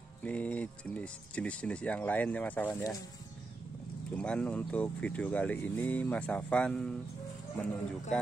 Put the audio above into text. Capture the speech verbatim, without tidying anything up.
Ini jenis jenis-jenis yang lain ya Mas Afan ya. Cuman untuk video kali ini Mas Afan menunjukkan.